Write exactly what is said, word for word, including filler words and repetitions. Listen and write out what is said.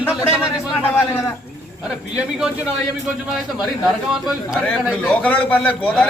ఉన్నప్పుడైనా respond అవ్వాలి కదా. అరే పిఎంఈకి వచ్చిన ఐఎంఈకి వచ్చిన అయితే మరీ నరకం అనుభవిస్తున్నారు. అరే ఇప్పుడు లోకల్ పర్లేదు, గోదావరి.